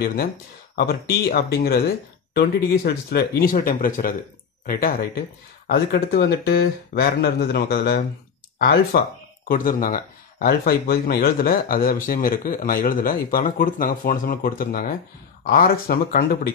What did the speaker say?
சொல்லியிருந்தேன். அப்புறம் டி அப்படிங்கிறது 20 டிகிரி செல்சியஸில் இனிஷியல் டெம்பரேச்சர் அது, ரைட்டா? ரைட்டு. அதுக்கடுத்து வந்துட்டு வேற என்ன இருந்தது நமக்கு? அதில் ஆல்ஃபா கொடுத்துருந்தாங்க. ஆல்ஃபா இப்போதைக்கு நான் எழுதலை, அது விஷயம் இருக்குது, நான் எழுதலை இப்போ. ஆனால் கொடுத்துருந்தாங்க, ஃபோன் சம்மில் கொடுத்துருந்தாங்க. ஆர்எக்ஸ் நம்ம கண்டுபிடிக்கணும்.